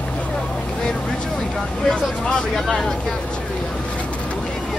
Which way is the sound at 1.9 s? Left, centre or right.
Left.